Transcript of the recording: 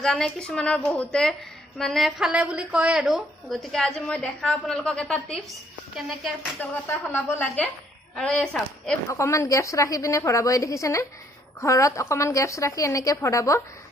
নাজানে কিছুমানৰ, বহুতে মানে ফালে বুলি কয় আৰু। গতিকে আজি মই দেখাওঁ আপোনালোকক এটা টিপছ, কেনেকৈ পুতল কাটা সলাব লাগে। আৰু এই চাওক, এই অকণমান গেপছ ৰাখি পিনে ভৰাব। এই দেখিছেনে? ঘৰত অকণমান গেপছ ৰাখি এনেকৈ ভৰাব।